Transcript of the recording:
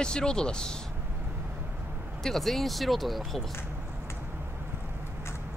素人だし。てか全員素人だよ、ほぼ。